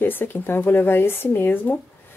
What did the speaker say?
Esse aqui. Então, eu vou levar esse mesmo.